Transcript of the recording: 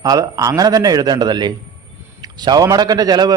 അത് അങ്ങനെ തന്നെ എഴുതേണ്ടതല്ലേ? ശവമടക്കന്റെ ചെലവ്.